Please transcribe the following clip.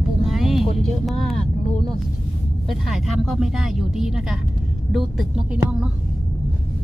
ไง คนเยอะมากดูนู่น ไปถ่ายทำก็ไม่ได้อยู่ดีนะคะ ดูตึกเนาะพี่น้องเนาะ